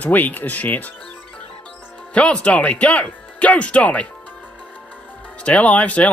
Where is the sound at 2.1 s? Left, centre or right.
Centre.